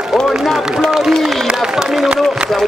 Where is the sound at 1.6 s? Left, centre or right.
Centre.